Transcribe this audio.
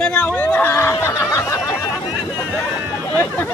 Na, uwi na!